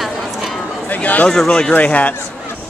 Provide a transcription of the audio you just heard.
Those are really great hats.